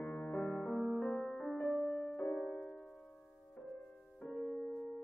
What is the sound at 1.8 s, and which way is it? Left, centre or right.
Music, left.